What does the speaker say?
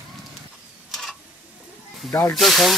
डाल्टो।